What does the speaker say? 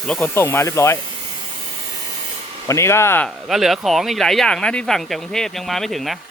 รถขนส่งมาเรียบร้อย วันนี้ก็เหลือของอีกหลายอย่างนะที่สั่งจากกรุงเทพยังมาไม่ถึงนะ